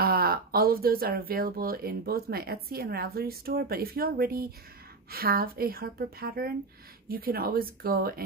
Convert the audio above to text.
All of those are available in both my Etsy and Ravelry store, but if you already have a Harper pattern, you can always go.